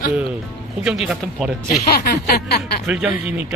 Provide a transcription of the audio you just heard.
그 호경기 같은 버렸지. 불경기니까.